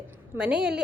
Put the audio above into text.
ಮನೆಯಲ್ಲಿ.